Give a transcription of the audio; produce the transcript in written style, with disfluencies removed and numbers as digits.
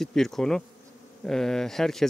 Bir konu. Herkes.